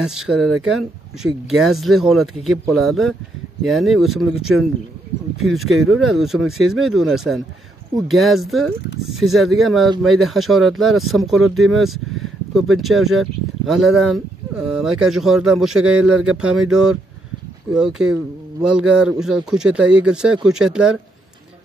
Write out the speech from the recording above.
Gaz chiqarar ekan, o'sha gazli holatga kelib qoladi. Ya'ni o'simlik uchun plyusga yuraveradi, o'simlik sezmaydi u narsani. U gazni sezadigan mayda hasharotlar, simqurut deymiz, ko'pincha o'sha g'alladan, makkajo'xoridan bo'shagan yerlarga pomidor yoki bolgar o'sha ko'chatlar egilsa, ko'chatlar.